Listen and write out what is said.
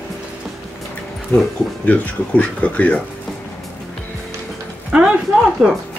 Ну, деточка, кушай, как и я. Она smaker.